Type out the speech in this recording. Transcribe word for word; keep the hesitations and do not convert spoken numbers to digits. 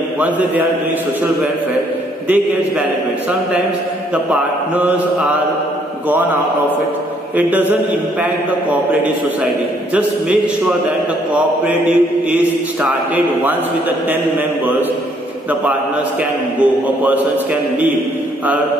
Once they are doing social welfare, they get benefit. Sometimes the partners are gone out of it. It doesn't impact the cooperative society. Just make sure that the cooperative is started once with the ten members, the partners can go or persons can leave. Or